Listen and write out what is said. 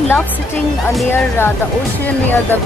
Love sitting near the ocean, near the